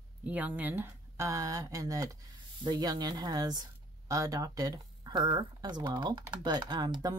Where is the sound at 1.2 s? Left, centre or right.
Right.